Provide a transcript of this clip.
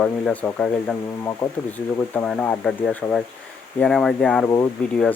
মিলে সকা খেলতাম, কত কিছু করতাম, এনে আড্ডা দিয়া সবাই। ইয়ানের মধ্যে আর বহুত ভিডিও আছে।